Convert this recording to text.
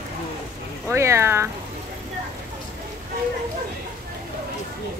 Oh yeah.